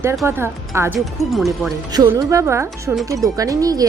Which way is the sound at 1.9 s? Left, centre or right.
Centre.